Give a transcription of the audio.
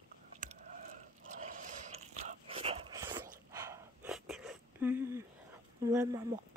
오랜만에 먹다.